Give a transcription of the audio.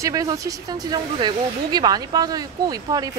60에서 70cm 정도 되고 목이 많이 빠져있고 이파리.